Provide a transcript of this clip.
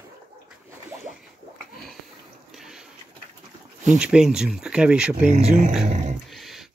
Nincs pénzünk, kevés a pénzünk.